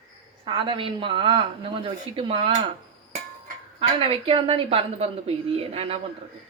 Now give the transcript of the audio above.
சாதம் வேணுமா? இன்னும் கொஞ்சம் வைக்கட்டுமா? ஆனால் நான் வைக்க வந்தால் நீ பறந்து பறந்து போயிடுறியே, நான் என்ன பண்ணுறது?